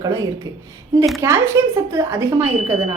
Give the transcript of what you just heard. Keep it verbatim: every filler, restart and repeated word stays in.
இருக்குது. இந்த கால்சியம் சத்து அதிகமாக இருக்கிறதுனால.